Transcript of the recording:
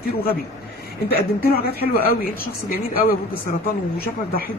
تفكيره غبي. انت قدمت له حاجات حلوة قوي، انت شخص جميل قوي يا برج السرطان، وشكلك ضحيت.